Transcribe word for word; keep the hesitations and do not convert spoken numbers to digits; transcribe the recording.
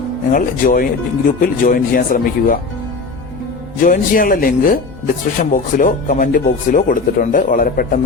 നിങ്ങൾ ജോയിൻ ഗ്രൂപ്പിൽ ജോയിൻ ചെയ്യാൻ ശ്രമിക്കുക. ജോയിൻ ചെയ്യാനുള്ള ലിങ്ക് ഡിസ്ക്രിപ്ഷൻ ബോക്സിലോ കമന്റ് ബോക്സിലോ കൊടുത്തിട്ടുണ്ട്. വളരെ പെട്ടെന്ന്.